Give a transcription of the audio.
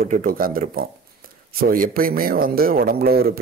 விட்டுட்டு உட்காந்துருப்போம். ஸோ எப்பயுமே வந்து உடம்புல ஒரு